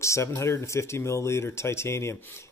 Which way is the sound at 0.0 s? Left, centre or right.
Left.